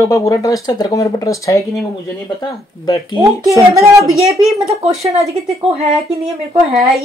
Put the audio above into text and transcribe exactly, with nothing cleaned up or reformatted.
ऊपर पूरा ट्रस्ट है, तेरे को मेरे ऊपर ट्रस्ट है कि नहीं वो मुझे नहीं पता। बाकी सुन, सुन, ओके, मतलब अब ये भी मतलब क्वेश्चन आज कि तेरे को है कि नहीं है, मेरे को है।